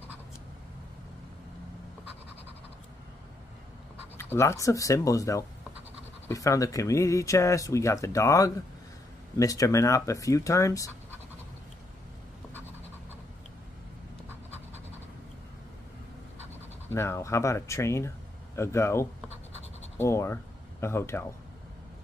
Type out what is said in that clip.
Lots of symbols, though. We found the community chest. We got the dog. Mr. Manop a few times. Now, how about a train, a go, or a hotel?